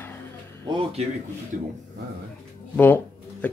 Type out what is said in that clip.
Ok, oui, écoute, tout est bon. Ouais. Bon.